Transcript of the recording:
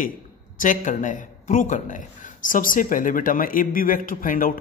Check करना है, prove करना है। सबसे पहले बेटा मैं AB vector find out.